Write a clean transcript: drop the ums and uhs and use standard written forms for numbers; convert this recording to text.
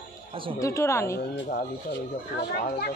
দুটো রানী।